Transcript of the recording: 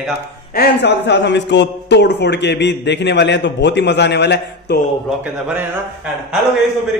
And साथ ही साथ हम इसको तोड़ फोड़ के भी देखने वाले हैं, तो बहुत ही मजा आने वाला है। तो ब्लॉग के अंदर बने रहना। And hello guys, तो फिर।